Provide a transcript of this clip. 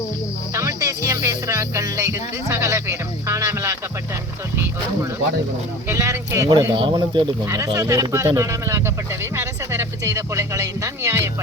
தமிழ் தேசியம் பேசுறாக்கள்ல இருந்து சகல பேரும் காணாமலாக்கப்பட்டன்னு சொல்லி ஒரு குழு எல்லாரும் சேர்ந்து உங்களோட ஆவணத்தை எடுக்கணும். அதில் அரச தரப்பால் இருக்குதான். காணாமலாக்கப்பட்டவையும் அரச தரப்பு செய்த கொலைகளையும் தான் நியாயப்படுத்தும்.